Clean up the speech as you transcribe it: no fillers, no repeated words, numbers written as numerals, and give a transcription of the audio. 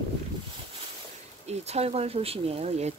이 철걸소심이에요. 얘.